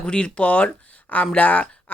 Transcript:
ঘুরির পর আমরা।